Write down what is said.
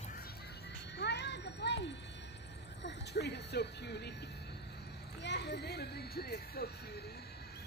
Why look a plane? That tree is so cutie. Yeah. They made a big tree. It's so cutie.